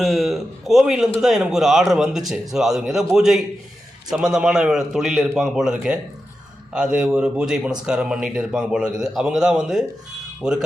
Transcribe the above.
கோவிலேருந்து தான் எனக்கு ஒரு ஆர்டர் வந்துச்சு. ஸோ அதுங்க ஏதோ பூஜை சம்மந்தமான தொழில் இருப்பாங்க போல் இருக்கு. அது ஒரு பூஜை புனஸ்காரம் பண்ணிகிட்டு இருப்பாங்க போல் இருக்குது. அவங்க தான் வந்து ஒரு.